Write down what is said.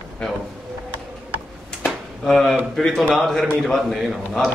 Jo. Byly to nádherný 2 dny, no.